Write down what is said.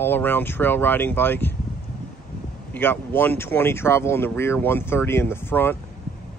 All-around trail riding bike. You got 120 travel in the rear, 130 in the front.